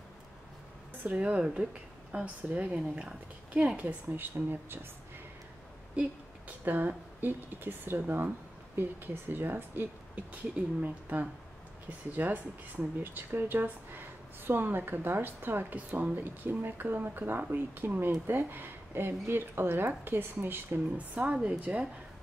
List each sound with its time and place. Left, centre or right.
1.0 s speech: right
5.9 s speech: right
21.1 s speech: right